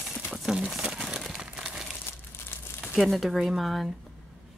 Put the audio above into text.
What's on this side? Again, the Doraemon.